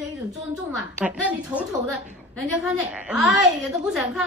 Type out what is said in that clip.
一种尊重嘛。那你丑丑的，人家看见，哎呀都不想看。